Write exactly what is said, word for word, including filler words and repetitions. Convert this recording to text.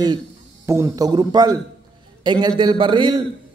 El punto grupal. En el del barril.